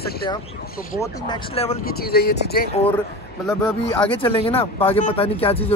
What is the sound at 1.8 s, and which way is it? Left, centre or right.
Speech, left.